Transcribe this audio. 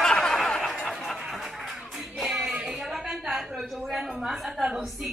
Y que ella va a cantar, pero yo voy a nomás a traducir.